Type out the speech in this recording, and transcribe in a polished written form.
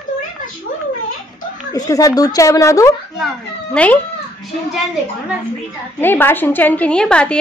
इसके साथ दूध चाय बना दूं? नहीं, शिनचैन देखो ना। नहीं, बात शिनचैन की नहीं है, बात ये।